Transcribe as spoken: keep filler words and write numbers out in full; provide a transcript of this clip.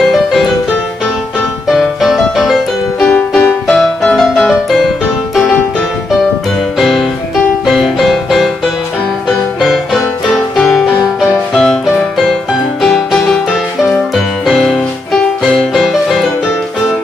(no speech)